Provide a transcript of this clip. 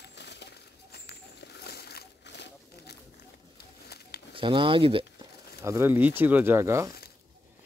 ಚೆನ್ನಾಗಿದೆ. ಅದರಲ್ಲಿ ಈಚಿರೋ ಜಾಗ.